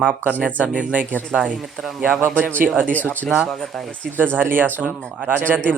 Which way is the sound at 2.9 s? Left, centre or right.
Left.